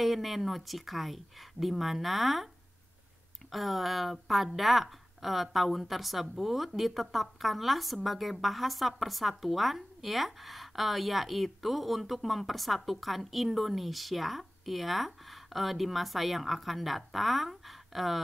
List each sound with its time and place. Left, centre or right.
0.0 s a woman's voice: centre
3.5 s a woman's voice: centre